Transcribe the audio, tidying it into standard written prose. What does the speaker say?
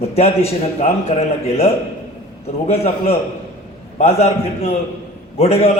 मग त्या दिशेनं काम करायला गेलं तर उगाच आपलं बाजार फिरणं, घोडेगावला.